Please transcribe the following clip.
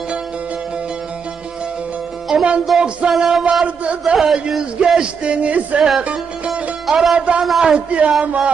Aman 90'a vardı da 100 geçtin ise, aradan ahdi ama.